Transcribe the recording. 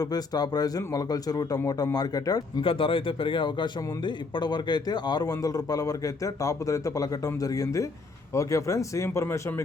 Rupees top price in Mulakalacheruvu tomato market. ఇంకా ధర అయితే పెరిగే అవకాశం ఉంది. ఇప్పటి వరకు అయితే 600 రూపాయల వరకు అయితే టాప్ ధర అయితే పలకటం జరిగింది. ఓకే ఫ్రెండ్స్, ఈ ఇన్ఫర్మేషన్.